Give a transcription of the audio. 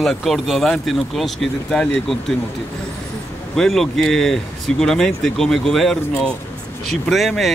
L'accordo avanti, non conosco i dettagli e i contenuti. Quello che sicuramente come governo ci preme.